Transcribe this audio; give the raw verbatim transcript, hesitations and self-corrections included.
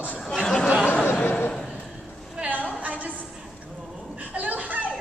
Well, I just go a little higher.